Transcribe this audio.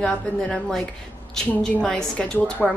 Up, and then I'm like changing my schedule to where I'm